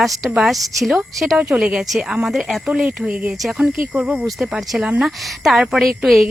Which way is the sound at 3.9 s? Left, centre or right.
Centre.